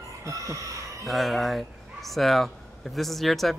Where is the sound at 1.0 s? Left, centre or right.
Centre.